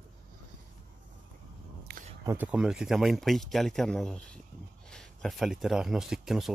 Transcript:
Jag har inte kommit ut lite, jag var in på Ica lite grann och träffade lite där, några stycken och så.